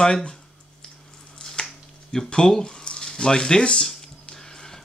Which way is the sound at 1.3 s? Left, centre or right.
Centre.